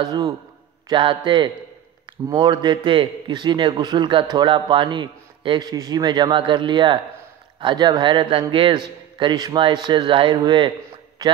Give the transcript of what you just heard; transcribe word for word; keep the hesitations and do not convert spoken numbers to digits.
बाजू चाहते मोड़ देते। किसी ने गुस्ल का थोड़ा पानी एक शीशी में जमा कर लिया। अजब हैरत अंगेज़ करिश्मा इससे ज़ाहिर हुए।